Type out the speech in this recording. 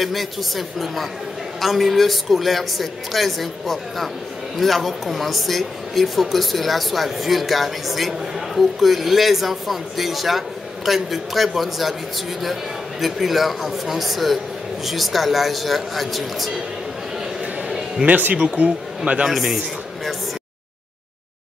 Mains tout simplement. En milieu scolaire, c'est très important. Nous avons commencé, il faut que cela soit vulgarisé pour que les enfants déjà prennent de très bonnes habitudes depuis leur enfance jusqu'à l'âge adulte. Merci beaucoup, Madame le ministre. Merci.